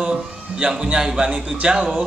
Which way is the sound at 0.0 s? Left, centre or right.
Centre.